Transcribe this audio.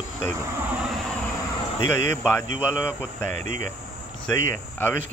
कुत्ते को, ठीक है, ये बाजू वालों का कुत्ता है, ठीक है, सही है। अब इसकी।